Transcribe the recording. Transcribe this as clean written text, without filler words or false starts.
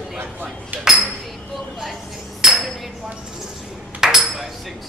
8 1 3 4 5 6 7 8 1 2 3 4 5 6.